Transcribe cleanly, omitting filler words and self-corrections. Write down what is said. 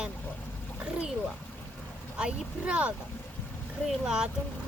Крила. А і правда, крилатим.